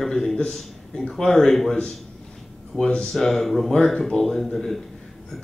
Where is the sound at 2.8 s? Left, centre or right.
Centre.